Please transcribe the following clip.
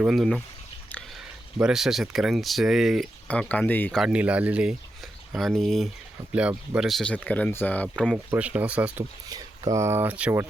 बंधूंनो, बऱ्याचशा शेतकऱ्यांचे कांदे काढणीला आलेले आणि आपल्या बऱ्याचशा शेतकऱ्यांचा प्रमुख प्रश्न असा असतो का शेवट.